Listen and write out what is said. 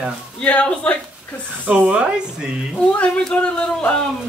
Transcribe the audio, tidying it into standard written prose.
Yeah, I was like, oh, I see. Oh, and we got a little.